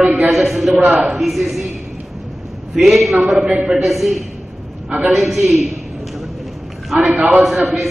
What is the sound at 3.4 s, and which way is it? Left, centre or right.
Speech, right.